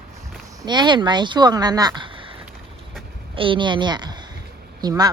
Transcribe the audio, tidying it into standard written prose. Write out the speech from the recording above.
เนี่ยเห็นไหมช่วงนั้นอะ ไอเนี่ย หิมะ